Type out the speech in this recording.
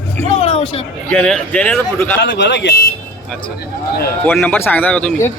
जण्याचा photo काढा, भला घ्या. अच्छा, फोन नंबर सांगता का तुम्ही?